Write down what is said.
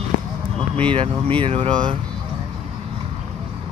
Nos mira, nos mira el brother.